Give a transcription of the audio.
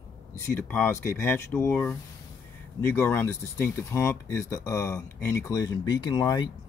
You see the power escape hatch door. And you go around this distinctive hump is the anti-collision beacon light.